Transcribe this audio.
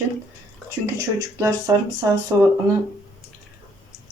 Çünkü çocuklar sarımsağı, soğanı.